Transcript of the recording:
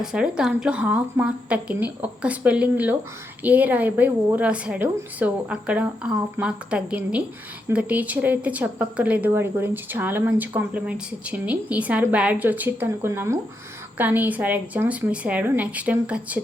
రాశాడు. దాంట్లో half mark తగ్గింది. ఒక్క స్పెల్లింగ్లో ఏ రాయబోయి ఓ రాశాడు. సో అక్కడ హాఫ్ మార్క్ తగ్గింది. ఇంకా టీచర్ అయితే చెప్పక్కర్లేదు, వాడి గురించి చాలా మంచి కాంప్లిమెంట్స్ ఇచ్చింది. ఈసారి బ్యాడ్జ్ వచ్చింది అనుకున్నాము, కానీ ఈసారి ఎగ్జామ్స్ మిస్ అయ్యాడు. నెక్స్ట్ టైం ఖచ్చితంగా.